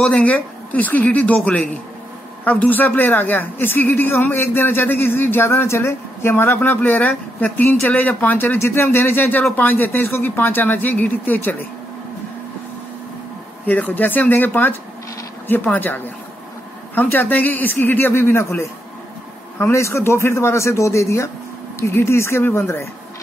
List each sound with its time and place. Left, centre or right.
0.1 s a woman's voice: centre
13.7 s a woman's voice: left